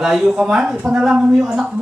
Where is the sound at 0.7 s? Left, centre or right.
Centre.